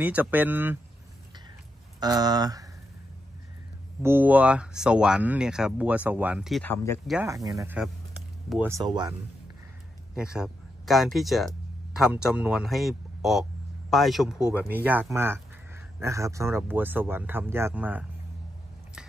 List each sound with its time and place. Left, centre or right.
0.0 s speech: centre
2.0 s speech: centre
4.0 s speech: centre
7.2 s speech: centre
10.1 s a man's voice: centre